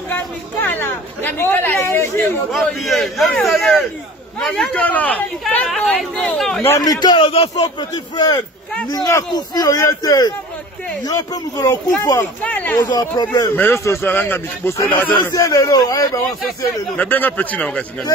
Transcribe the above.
Wapi ye? Yebisa ye. Ngamikala. Ngamikala oza faux petit frère. Ninga akufi oye te. Yo mpe Mokolo okufa ozala problème. Mais yo sozalanga bosolaka te. Sosie lelo ayeba wa sosie lelo. Nabenga petit na yo kasi.